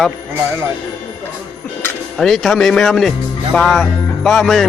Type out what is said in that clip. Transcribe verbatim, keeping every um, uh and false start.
ครับ อร่อยอร่อย อันนี้ทำเองไหมครับนี่ปลาปลามาจาก